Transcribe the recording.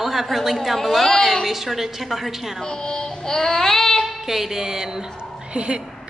I will have her link down below and be sure to check out her channel. Kaden.